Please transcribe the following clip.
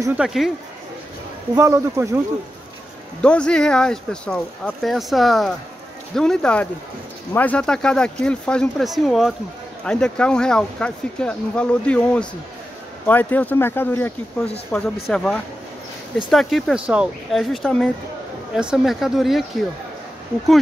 Conjunto aqui, o valor do conjunto, R$ 12, pessoal, a peça de unidade. Mas atacada aqui, ele faz um precinho ótimo. Ainda cai R$1, fica no valor de 11. Olha, tem outra mercadoria aqui que vocês podem observar. Esse daqui, pessoal, é justamente essa mercadoria aqui, ó. O conjunto.